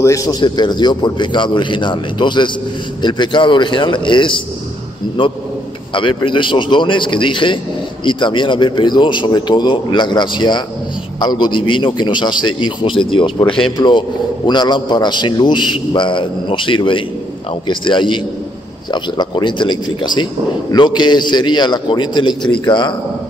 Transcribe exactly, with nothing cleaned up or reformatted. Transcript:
Eso se perdió por el pecado original. Entonces, el pecado original es no haber perdido esos dones que dije y también haber perdido sobre todo la gracia, algo divino que nos hace hijos de Dios. Por ejemplo, una lámpara sin luz no sirve, aunque esté allí la corriente eléctrica, ¿sí? Lo que sería la corriente eléctrica.